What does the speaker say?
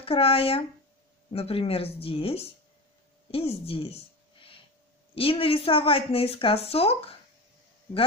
Края, например, здесь и здесь. И нарисовать наискосок.